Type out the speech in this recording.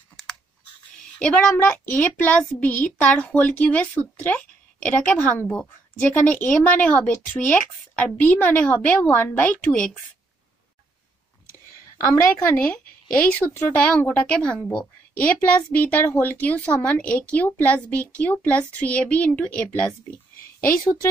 এবার আমরা এ plus B তার হোল কিউবের সূত্রে এটাকে ভাঙবো, যেখানে এ মানে হবে 3x আর বি মানে হবে 1/2x। আমরা এখানে এই সূত্রটায় অঙ্কটাকে ভাঙবো। এ প্লাস বি তার হোল কিউব সমান a cube plus b cube plus 3ab into a plus b। এই সূত্রে।